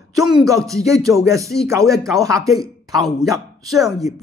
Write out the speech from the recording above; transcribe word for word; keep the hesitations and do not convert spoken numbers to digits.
中國自己做嘅 C 九一九客機投入商業。